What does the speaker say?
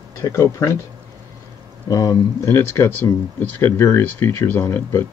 TecoPrint, and it's got various features on it, but